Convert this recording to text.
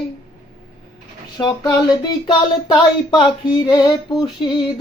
সকাল বিকাল তাই পাখিরে পুষি।